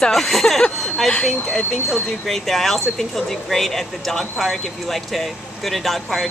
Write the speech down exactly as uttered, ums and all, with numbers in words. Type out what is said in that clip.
So I think I think he'll do great there. I also think he'll do great at the dog park if you like to go to dog park.